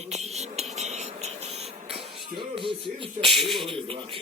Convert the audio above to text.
Що ж, усім щасливого Різдва.